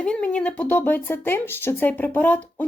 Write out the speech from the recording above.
Він мені не подобається тим, що цей препарат.